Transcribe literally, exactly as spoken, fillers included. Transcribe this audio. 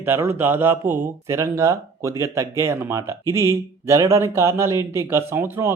ధరలు దాదాపు స్థిరంగా కొద్దిగా తగ్గాయి అన్నమాట. ఇది జరగడానికి కారణాలు ఏంటి? గత సంవత్సరం.